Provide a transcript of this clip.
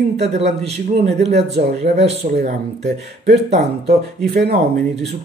Dell'anticiclone delle Azzorre verso Levante. Pertanto i fenomeni risultati.